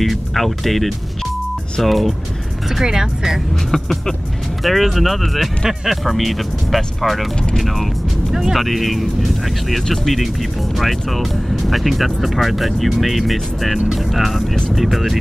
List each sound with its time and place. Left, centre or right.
0.0 s speech: centre
2.8 s speech: centre
4.6 s speech: centre
8.3 s speech: centre
8.5 s speech: centre